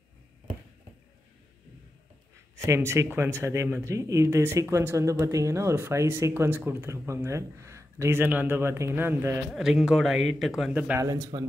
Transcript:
Same sequence அதே மாதிரி. இது சீக்வன்ஸ் வந்து பார்த்திங்கன்னா ஒரு 5 சீக்வன்ஸ் கொடுத்துருப்பாங்க. ரீசன் வந்து பார்த்திங்கன்னா அந்த ரிங்கோட ஹைட்டுக்கு வந்து பேலன்ஸ் பண்ணுற.